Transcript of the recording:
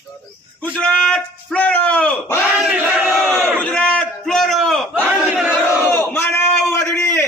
Gujarat fluoro બંધ કરો! Gujarat fluoro બંધ કરો! માનવ વધડી.